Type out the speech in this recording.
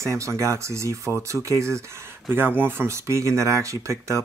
Samsung Galaxy Z Fold 2 cases. We got one from Spigen that I actually picked up.